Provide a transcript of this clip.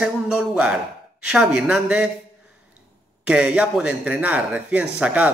Segundo lugar, Xavi Hernández, que ya puede entrenar recién sacado.